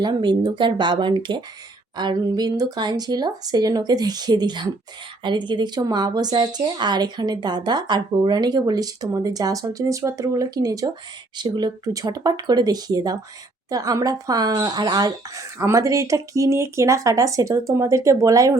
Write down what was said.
বিন্দুকে আর বাবানকে। আর বিন্দু কাঁদছিল, সেই জন্য ওকে দেখিয়ে দিলাম। আর এদিকে দেখছো মা বসে আছে, আর এখানে দাদা আর বৌরানীকে বলেছি তোমাদের যা সব জিনিসপত্রগুলো কিনেছো সেগুলো একটু ঝটপট করে দেখিয়ে দাও। তো আমরা আর আমাদের এটা কী নিয়ে কেনাকাটা সেটা তো তোমাদেরকে বলাই।